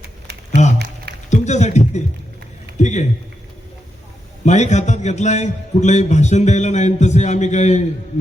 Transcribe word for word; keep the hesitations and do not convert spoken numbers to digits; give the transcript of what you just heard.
हा, तुमच्यासाठी. ठीक आहे. माईक हातात घेतलाय, कुठलंही भाषण द्यायला नाही आणि तसे आम्ही काही.